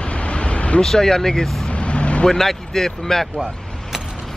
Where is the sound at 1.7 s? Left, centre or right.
Left.